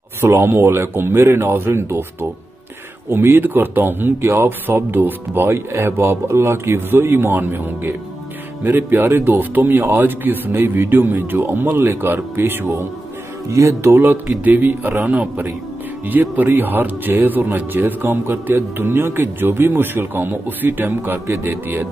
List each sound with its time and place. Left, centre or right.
0.2 s speech: right
3.1 s speech: right
13.5 s speech: right
13.9 s speech: right
20.8 s speech: right